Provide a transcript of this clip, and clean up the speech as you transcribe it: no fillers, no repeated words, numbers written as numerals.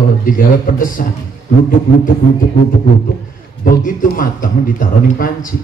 Digawe pedesan, lutuk lutuk lutuk lutuk lutuk. Begitu matang ditaruh di panci.